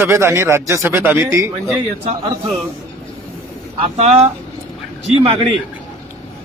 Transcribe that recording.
सभेत आणि राज्यसभेत आम्ही ती म्हणजे याचा अर्थ आता जी मागणी.